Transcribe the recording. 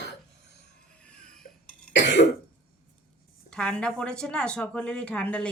ঠান্ডা পড়েছে না, সকলেরই ঠান্ডা।